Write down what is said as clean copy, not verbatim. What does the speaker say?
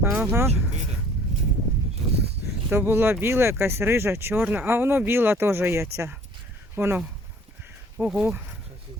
Ага. То була біла, якась рижа, чорна, а воно біла теж є ця. Воно. Ого.